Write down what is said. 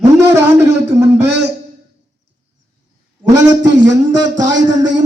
300 ஆண்டுகளுக்கு முன்பு உலகத்தில் எந்த தாய் தந்தையும்